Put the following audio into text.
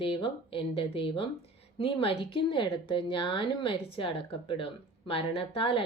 ദൈവം, എന്റെ ദൈവം, നീ മരിക്കുന്നിടത്ത് ഞാനും മരിച്ച് അടക്കപ്പെടും. മരണത്താൽ.